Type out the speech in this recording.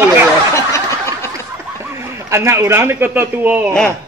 Anak urang di Koto Tuo.